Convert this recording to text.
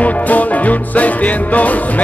Fútbol y un 600.